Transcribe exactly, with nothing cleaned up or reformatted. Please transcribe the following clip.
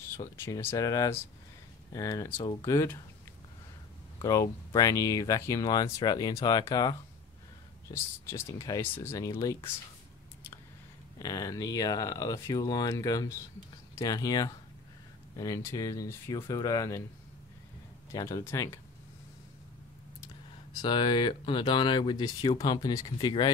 Just what the tuner set it as, and it's all good. Got all brand new vacuum lines throughout the entire car, just just in case there's any leaks. And the uh, other fuel line goes down here and into the fuel filter and then down to the tank. So on the dyno with this fuel pump in this configuration,